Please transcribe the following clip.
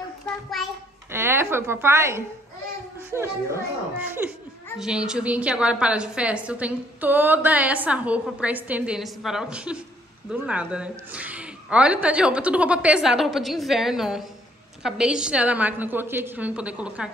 Papai. É, foi o papai? Eu não. Gente, eu vim aqui agora para de festa. Eu tenho toda essa roupa pra estender nesse varal aqui. Do nada, né? Olha o tanto de roupa, tudo roupa pesada, roupa de inverno, ó. Acabei de tirar da máquina, coloquei aqui pra mim poder colocar.